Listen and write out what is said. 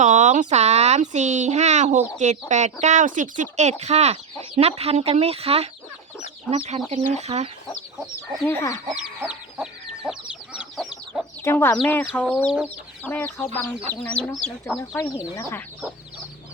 2 3 4 5 6 7 8 9 10 11ค่ะ นับทันกันไหมคะ นับทันกันไหมคะ นี่ค่ะ จังหวะแม่เขาบังอยู่ตรงนั้นเนาะเราจะไม่ค่อยเห็นนะคะ